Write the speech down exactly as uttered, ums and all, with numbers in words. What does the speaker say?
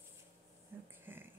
Okay.